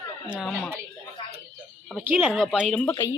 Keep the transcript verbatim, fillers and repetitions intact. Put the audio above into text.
ஆமாம், அப்போ கீழே இறங்குப்பா, நீ ரொம்ப கை.